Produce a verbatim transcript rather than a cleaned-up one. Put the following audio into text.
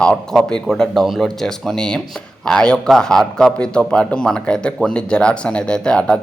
Hard copy కూడా download చేసుకొని, ఆ యొక్క హార్డ్ కాపీతో పాటు మనకైతే కొన్ని జిరాక్స్ అనేది అయితే అటాచ్.